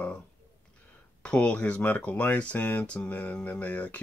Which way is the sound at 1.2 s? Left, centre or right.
Centre.